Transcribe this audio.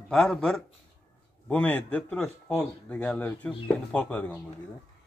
Baribir bo'lmaydi deb turib, pol deganlar uchun endi pol qiladigan bo'ldik.